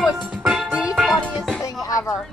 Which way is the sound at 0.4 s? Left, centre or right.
Centre.